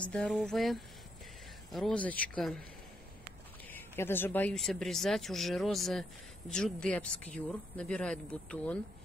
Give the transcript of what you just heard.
Здоровая розочка. Я даже боюсь обрезать уже. Роза Джуд де Обскюр набирает бутон.